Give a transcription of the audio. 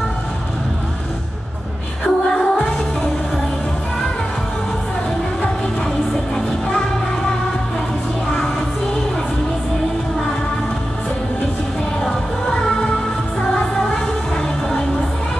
ふわふわしてる恋だから、そんな時がいつか来たなら隠し味蜂蜜は準備しておくわ。そわそわしたい恋も。